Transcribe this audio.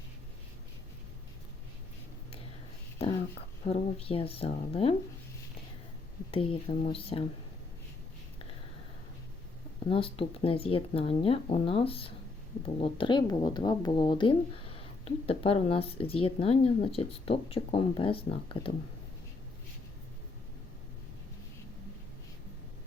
Так, пров'язали, дивимося. Наступне з'єднання у нас було 3, було 2, було 1. Тут тепер у нас з'єднання, значить, стовпчиком без накиду.